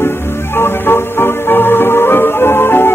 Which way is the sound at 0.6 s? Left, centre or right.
Left.